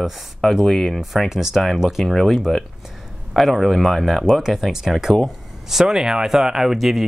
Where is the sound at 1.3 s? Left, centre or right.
Centre.